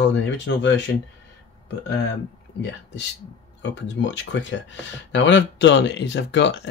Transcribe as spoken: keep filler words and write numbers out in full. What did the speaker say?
Than the original version, but um, yeah, this opens much quicker. Now what I've done is I've got